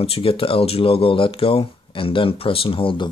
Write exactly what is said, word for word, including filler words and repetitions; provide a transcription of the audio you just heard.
Once you get the L G logo, let go, and then press and hold the